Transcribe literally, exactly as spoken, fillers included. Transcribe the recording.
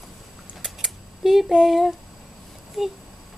Hey, bear. Hey.